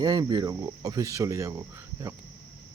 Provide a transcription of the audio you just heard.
আমি বেরোবো, অফিস চলে যাব।